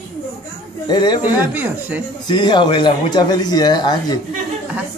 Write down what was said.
Eres, Sí, abuela, muchas felicidades, Angie.